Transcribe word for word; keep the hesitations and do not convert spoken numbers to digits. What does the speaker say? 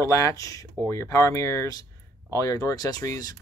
Latch or your power mirrors, all your door accessories.